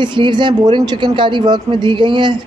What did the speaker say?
Sleeves हैं boring chikankari work में दी गई हैं।